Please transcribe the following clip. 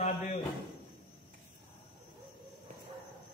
Sarado yun.